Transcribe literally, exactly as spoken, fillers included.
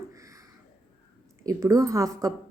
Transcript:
ఇప్పుడు half cup.